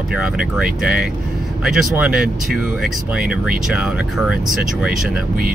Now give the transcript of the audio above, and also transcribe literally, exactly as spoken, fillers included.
Hope you're having a great day. I just wanted to explain and reach out a current situation that we